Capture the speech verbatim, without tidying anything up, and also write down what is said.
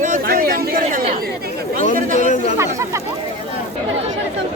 অন্তরে।